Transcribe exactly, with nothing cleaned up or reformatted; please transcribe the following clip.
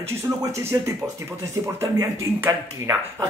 Ci sono qualsiasi altri posti, potresti portarmi anche in cantina a